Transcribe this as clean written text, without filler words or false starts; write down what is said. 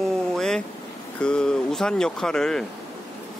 그 우산 역할을.